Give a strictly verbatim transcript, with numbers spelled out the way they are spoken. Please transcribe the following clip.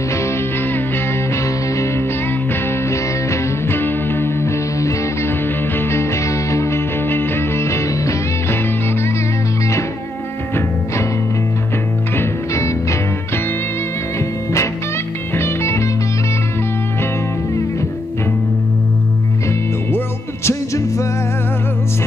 The world is changing fast.